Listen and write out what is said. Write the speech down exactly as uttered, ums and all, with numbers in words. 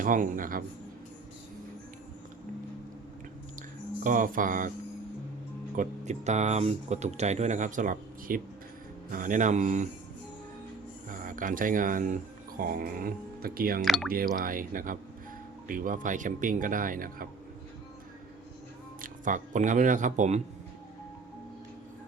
ห้องนะครับ ก็ฝาก กดติดตามกดถูกใจด้วยนะครับสำหรับคลิป แนะนำ การใช้งานของตะเกียง ดี ไอ วาย นะครับ หรือว่าไฟแคมปิ้งก็ได้นะครับ ฝากผลงานด้วยนะครับผม